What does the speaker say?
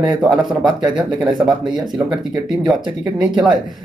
तो अनाप शनाप बात कह दिया, लेकिन ऐसा बात नहीं है। श्रीलंकन क्रिकेट टीम जो अच्छा क्रिकेट नहीं खेला है।